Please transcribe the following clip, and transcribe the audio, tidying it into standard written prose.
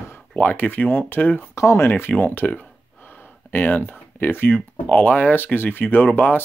Like if you want to, comment if you want to. And all I ask is if you go to buy